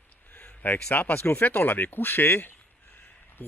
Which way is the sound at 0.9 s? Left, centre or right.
Left.